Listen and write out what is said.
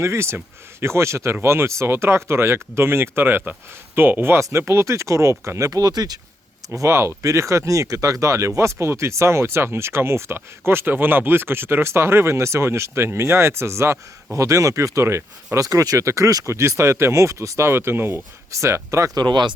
1.8 і хочете рвануть з свого трактора, як Домінік Торетто, то у вас не полетить коробка, не полетить вал, переходник і так далі. У вас полетить саме оця гнучка муфта. Коштує вона близько 400 гривень на сьогоднішній день, міняється за годину-півтори. Розкручуєте кришку, дістаєте муфту, ставите нову. Все, трактор у вас.